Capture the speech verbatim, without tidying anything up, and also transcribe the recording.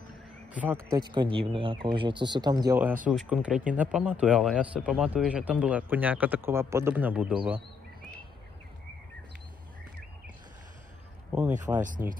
Fakt teďka divné, jako, že co se tam dělo, já se už konkrétně nepamatuju, ale já se pamatuju, že tam byla jako nějaká taková podobná budova. Und ich weiß nicht.